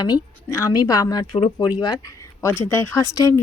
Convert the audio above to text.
আমি বা আমার পুরো পরিবার অযোধ্যায় ফার্স্ট টাইম।